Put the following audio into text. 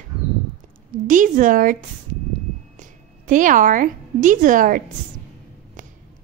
Desserts. They are desserts.